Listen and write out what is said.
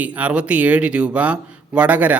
67 രൂപ, വടകര.